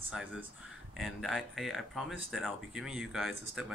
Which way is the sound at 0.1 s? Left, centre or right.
Centre.